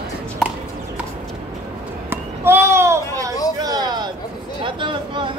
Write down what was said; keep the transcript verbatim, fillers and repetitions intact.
Oh my God! I thought it was going.